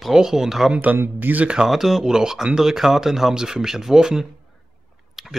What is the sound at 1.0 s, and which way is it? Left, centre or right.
Speech, right.